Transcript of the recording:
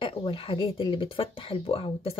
أقوى الحاجات اللي بتفتح البقع.